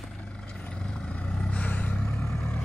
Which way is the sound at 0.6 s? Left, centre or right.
Left.